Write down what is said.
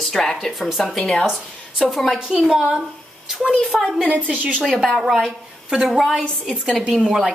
Distract it from something else. So for my quinoa, 25 minutes is usually about right. For the rice, it's going to be more like